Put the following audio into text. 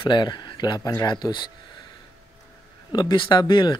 Flare 800 lebih stabil.